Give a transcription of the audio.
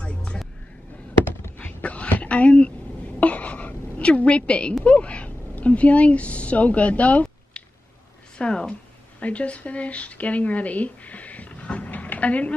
Oh my god, I'm dripping. Whew. I'm feeling so good though. So I just finished getting ready. I didn't